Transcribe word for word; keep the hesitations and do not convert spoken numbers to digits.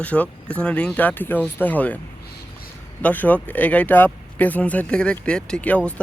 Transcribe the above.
দর্শক, পেছনের রিংটা ঠিক অবস্থায় হবে। দর্শক, এই গাড়িটা পেছন সাইড থেকে দেখতে ঠিকই অবস্থা।